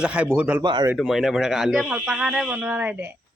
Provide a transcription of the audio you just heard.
খাই বহুত ভাল পাওঁ। আৰু এইটো মইনা বঢ়িয়াকৈ আলু। ভাল পোৱা কাৰণে বনোৱা নাই দে।